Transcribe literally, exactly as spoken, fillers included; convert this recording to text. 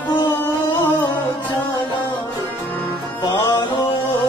जाना वारो।